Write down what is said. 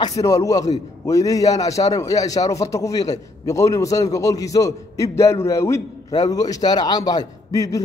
Cagsina waa lagu akriyey. Wailayhi yaana ashaara, yaa ishaaro farta ku fiiqay biqowli musanifka qowlkiisao ibdaalu raawin, raawigo ishtaara caan baxay bihi.